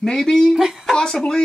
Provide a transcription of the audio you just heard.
Maybe? Possibly?